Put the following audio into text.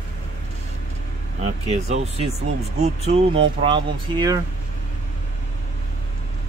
Okay, those seats looks good too, no problems here.